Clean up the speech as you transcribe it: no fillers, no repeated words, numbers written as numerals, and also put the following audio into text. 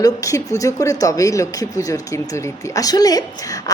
লক্ষ্মীর পুজো করে তবেই লক্ষ্মী পুজোর কিন্তু রীতি। আসলে।